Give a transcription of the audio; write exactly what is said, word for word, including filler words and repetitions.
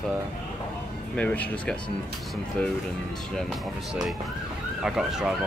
Uh, me and Richard just get some, some food, and then obviously I got to drive.